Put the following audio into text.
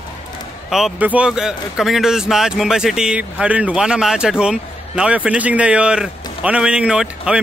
Before coming into this match, Mumbai City hadn't won a match at home. Now you're finishing the year on a winning note. How